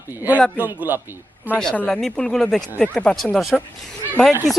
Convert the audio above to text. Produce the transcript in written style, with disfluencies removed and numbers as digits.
গোলাপি। একদম গোলাপি। মাশাআল্লাহ, নিপুলগুলো দেখতে পাচ্ছেন দর্শক। ভাই কিছু।